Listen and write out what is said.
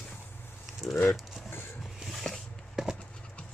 Brick.